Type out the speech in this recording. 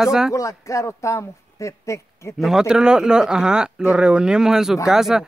Yo con la Caro estábamos. Nosotros lo reunimos en su casa.